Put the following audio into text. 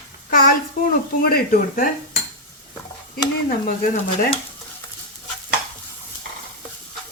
1/4 spoon ഉപ്പും കൂടെ ഇട്ട് കൊടുത്തേ. ഇനി നമുക്ക് നമ്മുടെ